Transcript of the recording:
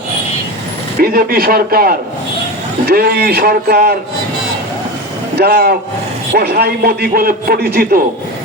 BJP সরকার, যেই সরকার যারা কসাই মোদি বলে পরিচিত।